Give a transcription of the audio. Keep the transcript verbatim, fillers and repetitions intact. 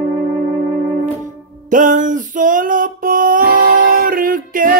Tan solo porque